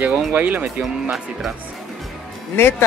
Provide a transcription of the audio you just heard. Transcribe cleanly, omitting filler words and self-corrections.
Llegó un güey y le metió un macitrazo. ¿Neta?